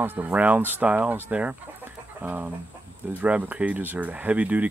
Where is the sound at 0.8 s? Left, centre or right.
Right.